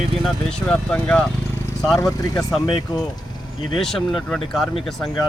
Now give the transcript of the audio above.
తేదీన దేశవ్యాప్తంగా సార్వత్రిక సమ్మెకు ఈ దేశంలో ఉన్నటువంటి కార్మిక సంఘాలు.